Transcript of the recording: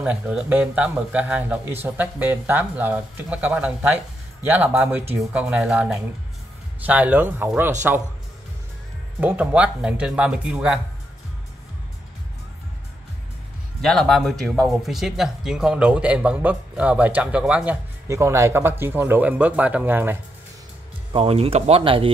Này rồi BM8 MK2 là Isotech BM8 là trước mắt các bác đang thấy, giá là 30 triệu. Con này là nặng size lớn, hậu rất là sâu, 400W, nặng trên 30 kg, giá là 30 triệu bao gồm phí ship nha. Chuyển khoản đủ thì em vẫn bớt vài trăm cho các bác nha. Như con này các bác chuyển khoản đủ em bớt 300 ngàn này. Còn những cặp bot này thì